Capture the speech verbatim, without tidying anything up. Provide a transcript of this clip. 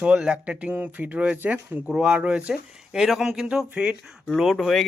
Lactating feed রয়েছে, grower রয়েছে, এইরকম কিন্তু ফিড লোড হয়ে।